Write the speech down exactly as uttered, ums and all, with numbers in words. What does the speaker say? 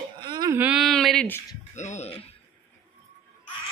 हम्म मेरी।